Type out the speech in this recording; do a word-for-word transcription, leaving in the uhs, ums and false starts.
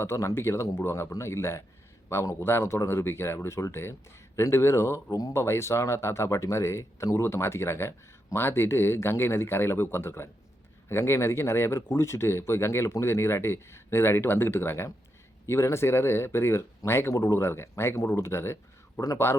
நம்பிக்கையில் தான் கும்பிடுவாங்க அப்படின்னா, இல்லை வா உனக்கு உதாரணத்தோடு நிரூபிக்கிறேன் அப்படின்னு சொல்லிட்டு ரெண்டு பேரும் ரொம்ப வயசான தாத்தா பாட்டி மாதிரி தன் உருவத்தை மாற்றிக்கிறாங்க. மாற்றிட்டு கங்கை நதி கரையில் போய் உட்காந்துருக்குறாங்க. கங்கை நதிக்கு நிறைய பேர் குளிச்சுட்டு போய் கங்கையில் புனித நீராட்டி நீராடிட்டு வந்துக்கிட்டு இருக்கிறாங்க. இவர் என்ன செய்கிறாரு, பெரியவர் மயக்கம் போட்டு விழுகிறாருங்க. மயக்கம் போட்டு விழுந்துட்டாரு. உடனே பார்வ.